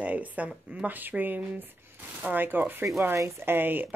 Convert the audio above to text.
So some mushrooms. I got fruit-wise a